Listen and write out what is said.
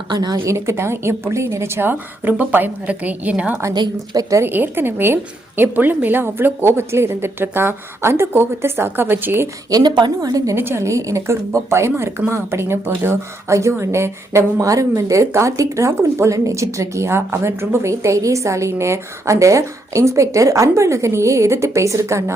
ஆனால் எனக்கு தான் என் பிள்ளைய நினைச்சா ரொம்ப பயமாக இருக்கு. ஏன்னா அந்த இன்ஸ்பெக்டர் ஏற்கனவே என் புள்ள மேலே அவ்வளோ கோபத்தில் இருந்துட்டு இருக்கான். அந்த கோபத்தை சாக்கா வச்சு என்ன பண்ணுவான்னு நினைச்சாலே எனக்கு ரொம்ப பயமா இருக்குமா அப்படின்னு போதும். ஐயோ அண்ணன், நம்ம மாறன் வந்து கார்த்திக் ராகவன் போல நினைச்சிட்டு இருக்கியா? அவன் ரொம்பவே தைரியசாலின்னு அந்த இன்ஸ்பெக்டர் அன்பழகனையே எதிர்த்து பேசியிருக்கான்னா.